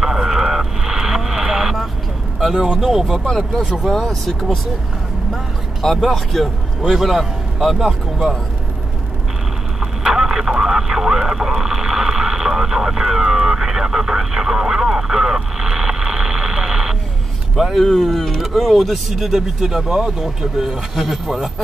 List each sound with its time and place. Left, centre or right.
0.0 s vehicle: centre
2.5 s speech: centre
2.9 s a man's voice: centre
4.0 s a man's voice: centre
6.8 s a man's voice: centre
9.8 s vehicle: centre
17.6 s a man's voice: centre